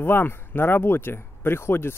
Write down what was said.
Вам на работе приходится.